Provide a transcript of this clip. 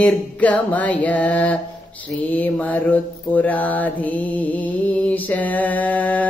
निर्गमय श्रीमरुत्पुराधीश।